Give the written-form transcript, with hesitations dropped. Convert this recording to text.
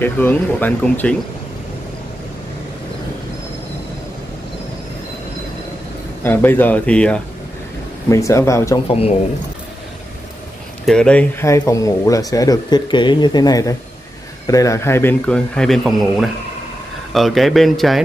Cái hướng của ban công chính. Bây giờ thì mình sẽ vào trong phòng ngủ. Thì ở đây hai phòng ngủ là sẽ được thiết kế như thế này đây. Ở đây là hai bên phòng ngủ này. Ở cái bên trái.